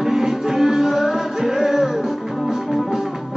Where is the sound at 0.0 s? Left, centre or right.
Centre.